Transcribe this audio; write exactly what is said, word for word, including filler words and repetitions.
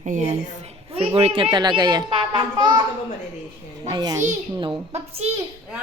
Ayan. Favorite niya talaga yan. Papa ko. Ayan. No. Babsi.